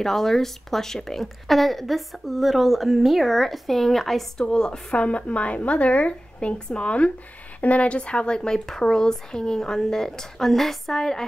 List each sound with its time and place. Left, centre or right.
0.0 s speech: centre
4.9 s a woman's voice: left; by 11.2 s centre